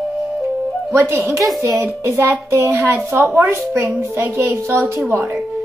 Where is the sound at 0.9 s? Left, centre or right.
Right.